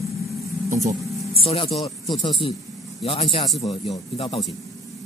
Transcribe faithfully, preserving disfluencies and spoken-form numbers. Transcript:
动作。塑料桌做测试，也要按下是否有听到报警。